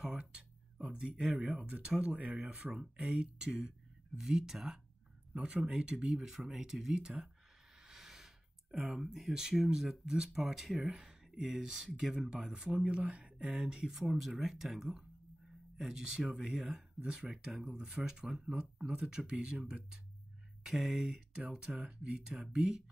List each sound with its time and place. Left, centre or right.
0.2 s a sound: right
1.0 s speech: right
2.1 s speech: right; by 4.7 s centre
5.3 s speech: right
6.1 s speech: centre
7.8 s gasp: centre
8.7 s speech: centre
17.3 s speech: centre